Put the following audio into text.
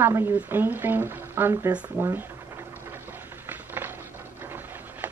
I'm going to use anything on this one.